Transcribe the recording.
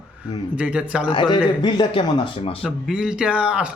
যে এটা চালু করলে। বিলটা কেমন আসে মাসে? বিলটা।